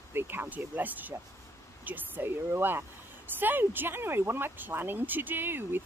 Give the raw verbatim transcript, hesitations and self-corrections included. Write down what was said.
the county of Leicestershire, just so you're aware. So January, what am I planning to do? We